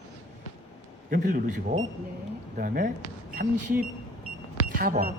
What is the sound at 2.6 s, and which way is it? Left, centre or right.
Speech, right.